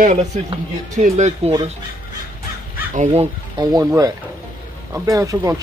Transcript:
Now let's see if we can get 10 leg quarters on one rack. I'm damn sure going to